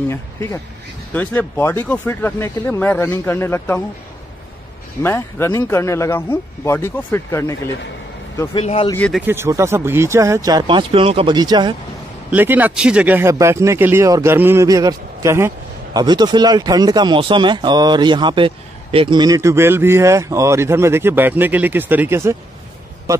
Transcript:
है, ठीक है। तो इसलिए बॉडी को फिट रखने के लिए मैं रनिंग करने लगता हूँ, मैं रनिंग करने लगा हूँ बॉडी को फिट करने के लिए। तो फिलहाल ये देखिए छोटा सा बगीचा है, 4-5 पेड़ों का बगीचा है, लेकिन अच्छी जगह है बैठने के लिए। और गर्मी में भी अगर कहें, अभी तो फिलहाल ठंड का मौसम है, और यहाँ पे एक मिनी ट्यूबवेल भी है। और इधर में देखिए बैठने के लिए किस तरीके से।